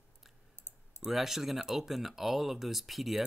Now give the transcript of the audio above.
We're actually going to open all of those PDFs.